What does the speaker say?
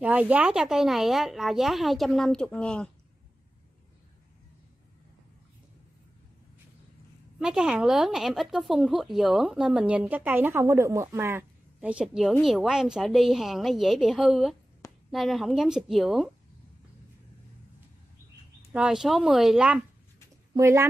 Rồi giá cho cây này á, là giá 250.000. Mấy cái hàng lớn này em ít có phun thuốc dưỡng nên mình nhìn cái cây nó không có được mượt mà. Để xịt dưỡng nhiều quá em sợ đi hàng nó dễ bị hư á, nên em không dám xịt dưỡng. Rồi số 15. 15.